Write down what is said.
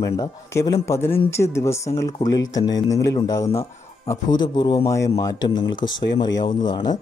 വേണ്ട. കേവലം 15 ദിവസങ്ങൾക്കുള്ളിൽ തന്നെ നിങ്ങളിലുണ്ടാകുന്ന അഭൂതപൂർവമായ മാറ്റം നിങ്ങൾക്ക് സ്വയം അറിയാവുന്നതാണ്.